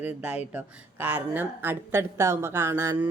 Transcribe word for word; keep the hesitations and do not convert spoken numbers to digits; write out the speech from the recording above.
ഇതായിട്ടോ. കാരണം അടുത്തടുത്താവുമ്പോൾ കാണാൻ.